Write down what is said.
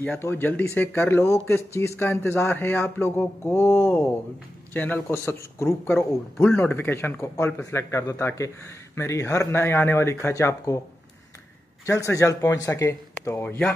या तो जल्दी से कर लो, किस चीज़ का इंतज़ार है आप लोगों को। चैनल को सब्सक्राइब करो और फुल नोटिफिकेशन को ऑल पे सेलेक्ट कर दो ताकि मेरी हर नए आने वाली खच आपको जल्द से जल्द पहुंच सके। तो या।